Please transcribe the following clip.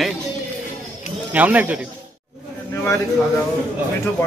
है। यहाँ आउनु एकचोटि। नेवारी खाजा हो, मिठो।